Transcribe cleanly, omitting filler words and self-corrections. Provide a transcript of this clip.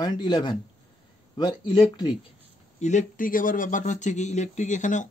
11। এবার ইলেকট্রিক এবার ব্যাপারটা হচ্ছে কি, ইলেকট্রিক এখানে।